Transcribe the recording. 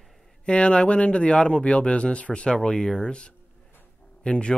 And I went into the automobile business for several years.